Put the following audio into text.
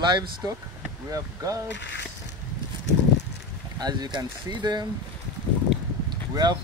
Livestock, we have goats, as you can see them. We have